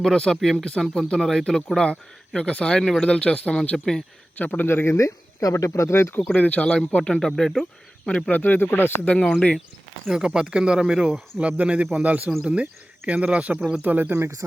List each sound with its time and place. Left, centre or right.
0.0 s speech: centre
4.4 s speech: left
4.6 s speech: left
4.9 s speech: left
6.3 s speech: left; by 7.7 s centre
8.0 s speech: left
9.0 s speech: centre
10.2 s speech: centre
11.3 s speech: right